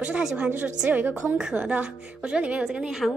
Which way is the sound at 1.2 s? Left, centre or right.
Centre.